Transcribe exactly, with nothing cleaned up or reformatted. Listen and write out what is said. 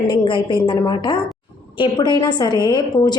Ending అయిపోయిందనమాట. ఎప్పుడైనా సరే పూజ.